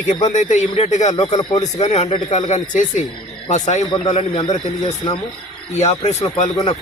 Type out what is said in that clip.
మీకు ఇబ్బంది అయితే ఇమీడియట్గా లోకల్ పోలీసు కానీ 100 కాల్ కానీ చేసి మా సాయం పొందాలని మీ అందరూ తెలియజేస్తున్నాము. ఈ ఆపరేషన్లో పాల్గొన్న.